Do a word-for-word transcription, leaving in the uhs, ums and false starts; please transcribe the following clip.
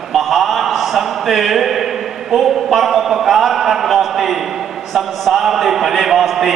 महान संत वो पर उपकार करने वास्ते, संसार के भले वास्ते।